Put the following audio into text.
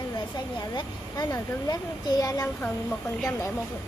Về xây nhà bếp, nấu nồi cơm bếp chia ra 5 phần, một phần cho mẹ, một.